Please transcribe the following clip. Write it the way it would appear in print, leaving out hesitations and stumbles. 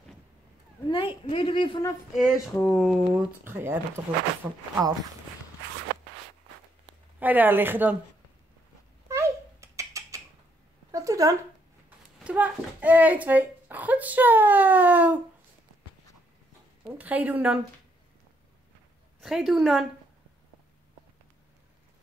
Nee, wil je er weer vanaf? Is goed. Ga jij er toch lekker van af. Ga je daar liggen dan? Hoi. Wat doe dan? Doe maar. 1, 2. Goed zo. Wat ga je doen dan? Wat ga je doen dan?